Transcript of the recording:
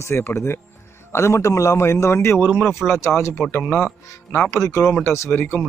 செய்யப்படுது. அது மட்டும் இல்லாமல் இந்த வண்டியை ஒரு முறை ஃபுல்லாக சார்ஜ் போட்டோம்னா 40 கிலோமீட்டர்ஸ் வரைக்கும்.